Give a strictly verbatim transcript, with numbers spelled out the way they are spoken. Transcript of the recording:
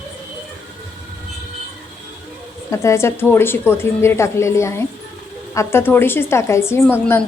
आता ह्याच्यात थोडीशी कोथिंबीर टाकलेली आहे. आत्ता थोडीशीच टाकायची, मग नंतर.